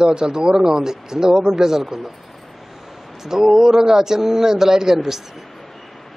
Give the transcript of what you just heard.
చాలా దూరంగా ఉంది, ఎంత ఓపెన్ ప్లేస్ అనుకుందాం, దూరంగా చిన్న ఇంత లైట్ కనిపిస్తుంది.